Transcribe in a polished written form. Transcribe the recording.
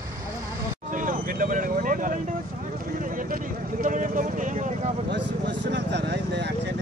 వస్తున్నాం సార్.